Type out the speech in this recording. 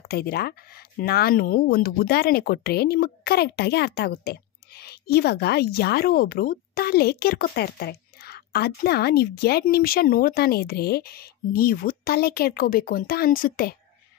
ಇದ್ದೀರಾ? ನಾನು ಒಂದು ಉದಾಹರಣೆ ಕೊಟ್ಟರೆ ನಿಮಗೆ ಕರೆಕ್ಟಾಗಿ ಅರ್ಥ ಆಗುತ್ತೆ. ಇವಾಗ ಯಾರೋ ಒಬ್ಬರು ತಲೆ ಕೆರ್ಕೋತಾ ಇರ್ತಾರೆ, ಅದನ್ನ ನೀವು 2 ನಿಮಿಷ ನೋಡ್ತಾನೆ ಇದ್ದರೆ ನೀವು ತಲೆ ಕೆರ್ಕೋಬೇಕು ಅಂತ ಅನಿಸುತ್ತೆ.